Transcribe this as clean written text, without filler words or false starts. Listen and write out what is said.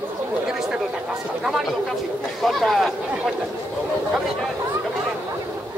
Kdybyste byl tak laskav, na malý okamžik. Pojďte, pojďte. Dobrý den, dobrý den.